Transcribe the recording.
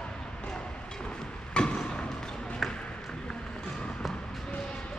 (no speech)